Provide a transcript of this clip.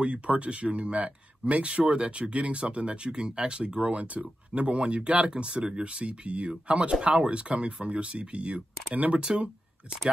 You purchase your new Mac, make sure that you're getting something that you can actually grow into. Number one, you've got to consider your CPU. How much power is coming from your CPU? And number two, it's got